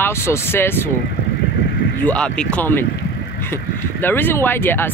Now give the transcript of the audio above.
How successful you are becoming. The reason why they are